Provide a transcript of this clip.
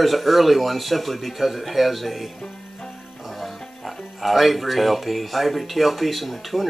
There's an early one simply because it has a ivory tailpiece. Ivory tailpiece, and the tuner.